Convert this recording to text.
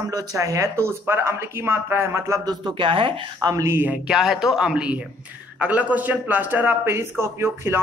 6 है तो उस पर अम्ल की मात्रा है, मतलब दोस्तों क्या है, अम्लीय है। क्या है तो अम्लीय है। अगला question, plaster of Paris का उपयोग खिलौने।